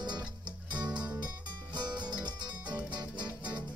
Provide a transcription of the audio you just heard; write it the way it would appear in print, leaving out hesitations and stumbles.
(no speech)